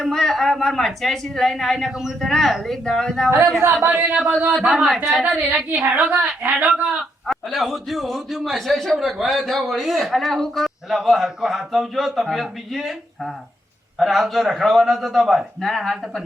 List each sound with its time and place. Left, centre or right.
0.0 s a man's voice: centre
3.2 s speech: right
3.8 s a woman's voice: right
4.1 s music: centre
4.5 s a man's voice: centre
5.2 s a woman's voice: right
7.3 s a man's voice: centre